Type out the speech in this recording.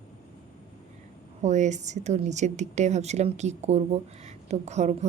হয়ে এসছে। তো নিচের দিকটায় ভাবছিলাম কি করব, তো ঘর ঘর।